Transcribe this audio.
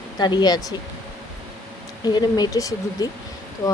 দাঁড়িয়ে আছি। এখানে মেয়েটা সিঁদুর দিই। তো।